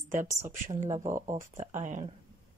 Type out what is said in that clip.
The absorption level of the iron.